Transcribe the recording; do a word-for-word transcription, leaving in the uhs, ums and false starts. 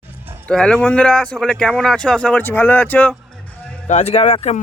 তো হ্যালো বন্ধুরা, সকলে কেমন আছো? আশা করছি ভালো আছো। তো আজকে আবার একটা।